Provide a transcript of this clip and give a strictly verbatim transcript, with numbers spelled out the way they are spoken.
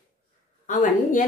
அவன்.